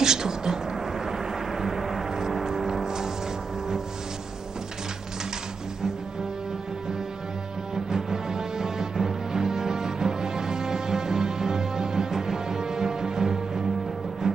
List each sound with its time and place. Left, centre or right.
0.0 s a sound: right
1.1 s gong: centre
7.7 s music: centre